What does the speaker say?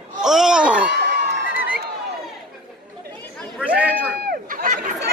Oh! Where's Andrew?